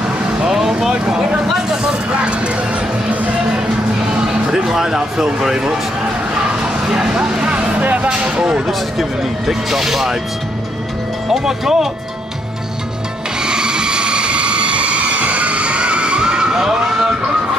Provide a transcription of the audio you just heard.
Oh my God. What a wonderful practice. I didn't like that film very much. Yeah, that was Oh, this is giving me big top vibes. Oh my God! Oh my God.